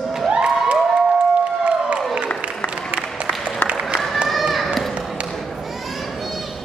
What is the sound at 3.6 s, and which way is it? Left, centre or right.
Run, right.